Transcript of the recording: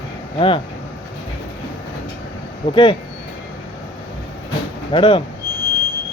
हां, okay madam.